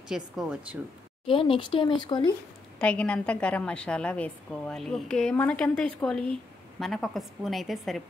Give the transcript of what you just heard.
చేసుకోవచ్చు. Okay, next ఏం వేసుకోవాలి? తగినంత గరం మసాలా వేసుకోవాలి. ఓకే, మనకెంత వేసుకోవాలి? మనకు ఒక స్పూన్ అయితే సరిపోతుంది.